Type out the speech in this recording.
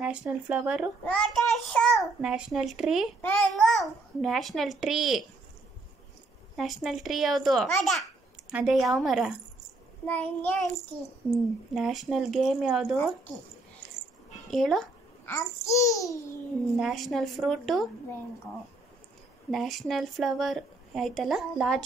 National flower? Lotus. National tree? Mango. National tree. National tree ಯಾವುದು? ಮರ. ಅದೇ ಯಾವ ಮರ? Banyan. National game ಯಾವುದು? ಹೇಳು. ಅಕ್ಕಿ. National fruit? Mango. National flower ಆಯ್ತಲ್ಲ. ಲಾರ್ಜ್.